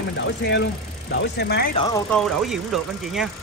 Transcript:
Mình đổi xe luôn, đổi xe máy, đổi ô tô, đổi gì cũng được anh chị nha.